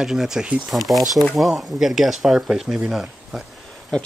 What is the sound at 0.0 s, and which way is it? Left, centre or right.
Speech, centre.